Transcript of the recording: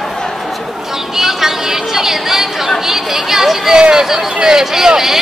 경기장 1층에는 경기 대기하시는 선수분들 제외.